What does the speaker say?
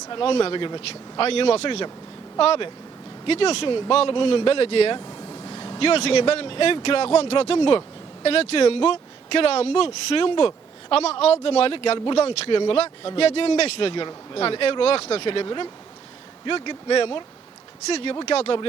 Ben Almanya'da gurbetçi. Ayın 26'sı gideceğim. Abi gidiyorsun bağlı bulunduğun belediyeye. Diyorsun ki benim ev kira kontratım bu. Elektriğim bu, kiram bu, suyum bu. Ama aldığım aylık yani buradan çıkıyorum yola 7500 lira diyorum. Yani euro olarak da söyleyebilirim. Diyor ki memur siz diyor bu kağıtla buraya